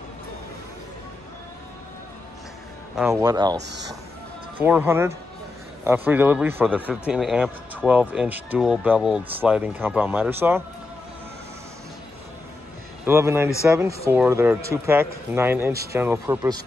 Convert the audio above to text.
What else? 400 free delivery for the 15 amp 12-inch dual beveled sliding compound miter saw. $11.97 for their 2-pack 9-inch general purpose